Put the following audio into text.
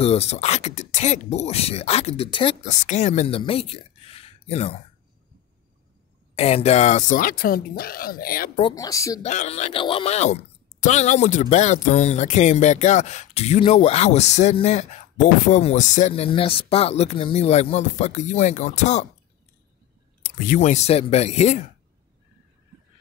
So I could detect bullshit. I could detect a scam in the making, you know. And so I turned around and I broke my shit down. I'm like, oh, I'm out. So I went to the bathroom and I came back out. Do you know where I was sitting at? Both of them were sitting in that spot looking at me like, motherfucker, you ain't gonna talk. But you ain't sitting back here.